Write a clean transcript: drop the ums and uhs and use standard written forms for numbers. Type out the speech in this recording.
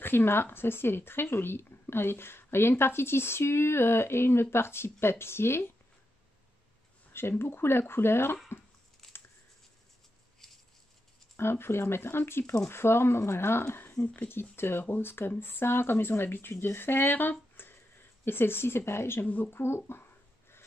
Prima, celle-ci elle est très jolie. Allez, il y a une partie tissu et une partie papier. J'aime beaucoup la couleur. Il faut les remettre un petit peu en forme. Voilà, une petite rose comme ça, comme ils ont l'habitude de faire. Et celle-ci, c'est pareil, j'aime beaucoup.